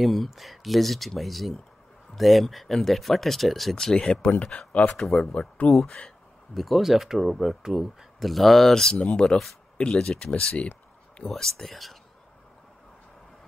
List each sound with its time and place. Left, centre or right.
0.0 s speech: centre
3.7 s speech: centre
4.8 s speech: centre
5.3 s speech: left
5.7 s speech: centre
9.0 s speech: centre
11.2 s speech: centre